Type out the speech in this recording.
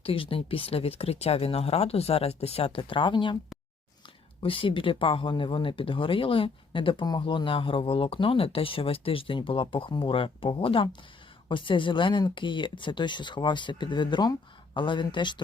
Тиждень після відкриття винограду, зараз 10 травня. Усі білі пагони вони підгоріли, не допомогло не агроволокно, не те, що весь тиждень була похмура погода. Ось цей зелененький, це той, що сховався під відром, але він теж.